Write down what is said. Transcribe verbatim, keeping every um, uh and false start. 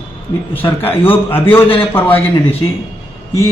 ಸರ್ಕಾರ ಯೋ ಅಭಿಯೋಜನೆ ಪರವಾಗಿ ನಡೆಸಿ. ಈ.